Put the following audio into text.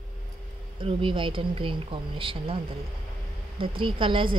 Ruby white and green காம்பினேஷனில் வந்துடுது. இந்த த்ரீ கலர்ஸ்.